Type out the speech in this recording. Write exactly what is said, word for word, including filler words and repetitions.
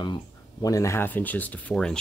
One and a half inches to four inches.